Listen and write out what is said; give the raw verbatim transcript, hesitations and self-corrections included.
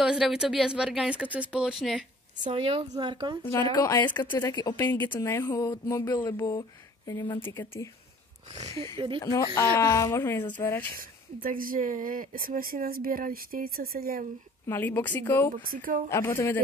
Zdraví Tobias Varga, dneska tu je spoločne so mňou, s Markom. S Markom a dneska tu je taký opening, je to na jeho mobil, lebo ja nemám tikety. No a môžeme ísť otvárať. Takže sme si nazbierali štyridsaťsedem malých boxíkov. Boxíkov. A potom jeden.